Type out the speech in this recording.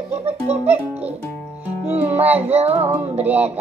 Picchì, picchì, picchì? Ma su 'mbriaca.